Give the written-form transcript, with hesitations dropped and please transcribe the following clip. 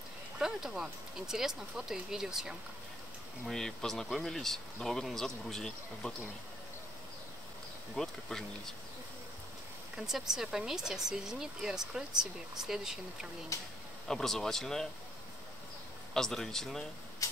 Кроме того, интересна фото- и видеосъемка. Мы познакомились 2 года назад в Грузии, в Батуми. Год как поженились. Концепция поместья соединит и раскроет в себе следующие направления. Образовательное, оздоровительное.